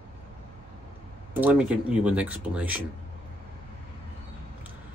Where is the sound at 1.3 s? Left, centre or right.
Centre.